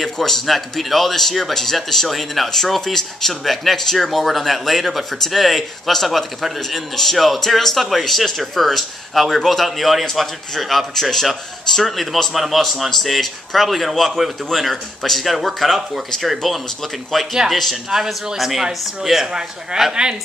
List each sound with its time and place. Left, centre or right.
0.0 s speech: centre
2.8 s speech: centre
4.0 s speech: centre
17.8 s a man's voice: centre
19.2 s a man's voice: right